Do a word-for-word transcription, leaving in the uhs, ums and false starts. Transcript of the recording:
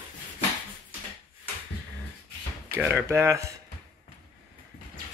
Got our bath.